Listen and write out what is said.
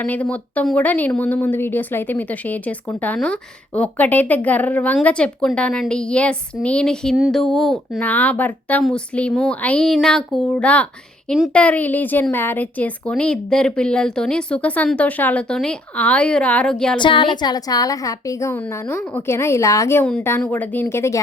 అనేది మొత్తం కూడా నేను ముందు ముందు వీడియోస్లో అయితే మీతో షేర్ చేసుకుంటాను. ఒక్కటైతే గర్వంగా చెప్పుకుంటానండి, ఎస్ నేను హిందువు, నా భర్త ముస్లిము అయినా కూడా inter religion marriage చేసుకొని ఇద్దరు పిల్లలతోని సుఖ సంతోషాలతోని ఆయుర ఆరోగ్యాలు చాలా చాలా చాలా హ్యాపీగా ఉన్నాను. ఓకేనా, ఇలాగే ఉంటాను కూడా, దీనికైతే.